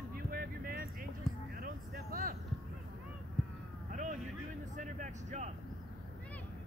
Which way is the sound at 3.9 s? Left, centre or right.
Right.